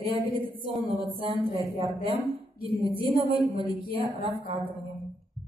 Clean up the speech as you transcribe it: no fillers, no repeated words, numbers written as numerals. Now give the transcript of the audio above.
Реабилитационного центра «Ярдем» Гильмутдиновой Малике Равкатовне.